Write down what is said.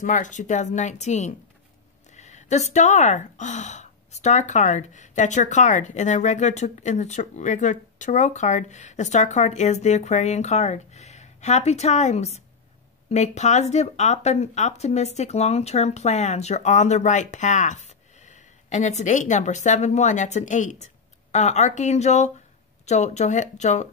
March 2019. The star. Oh, star card. That's your card. In the regular tarot card, the star card is the Aquarian card. Happy times. Make positive, optimistic long-term plans. You're on the right path. And it's an 8 number, 7-1. That's an 8. Archangel